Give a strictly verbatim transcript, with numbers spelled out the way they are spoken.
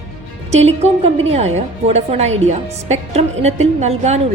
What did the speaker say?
Telecom കമ്പനിയായ Vodafone idea spectrum ഇനത്തിൽ നൽകാനുള്ള.